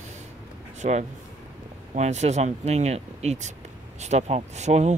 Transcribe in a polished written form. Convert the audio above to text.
So when it says on the thing, it eats stuff off the soil.